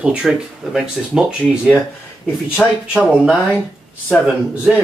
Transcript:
Trick that makes this much easier. If you type channel 970